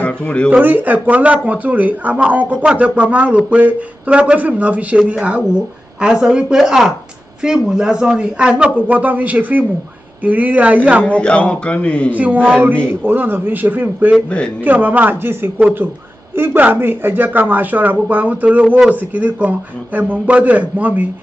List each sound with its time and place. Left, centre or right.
0.0 s speech: centre
0.5 s speech: right
11.1 s a man's voice: centre
12.1 s speech: right